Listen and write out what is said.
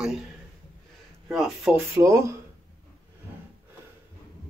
Right, fourth floor.